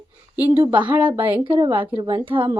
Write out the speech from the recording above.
ಇಂದು ಬಹಳ ಭಯಂಕರವಾಗಿರುವಂತಹ.